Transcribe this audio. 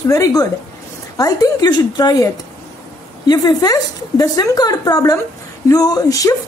Very good. I think you should try it. If you faced the SIM card problem, you shift.